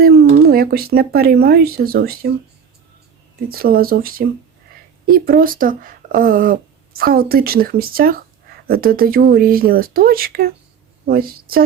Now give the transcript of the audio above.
Ну, якось не переймаюся зовсім, від слова зовсім. І просто в хаотичних місцях додаю різні листочки. Ось ця.